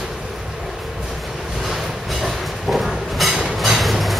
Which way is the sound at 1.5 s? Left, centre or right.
Centre.